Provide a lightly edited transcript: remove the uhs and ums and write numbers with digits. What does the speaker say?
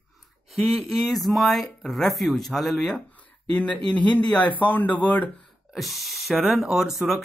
He is my refuge. Hallelujah. In Hindi, I found the word Sharan or.